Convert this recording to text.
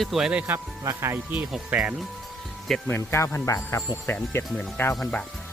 สวยๆเลยครับ ราคาอยู่ที่ 679,000 บาทครับ 679,000 บาท